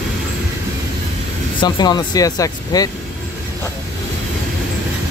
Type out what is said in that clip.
Something on the CSX pit.